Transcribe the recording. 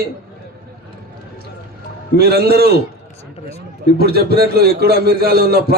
మీరందరూ ఇప్పుడు చెప్పినట్లు ఎక్కడ అమెరికాలో ఉన్న.